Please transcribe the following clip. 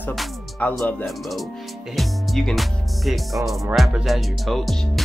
I love that mode. You can pick rappers as your coach.